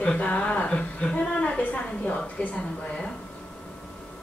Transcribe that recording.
좋겠다. 편안하게 사는 게 어떻게 사는 거예요?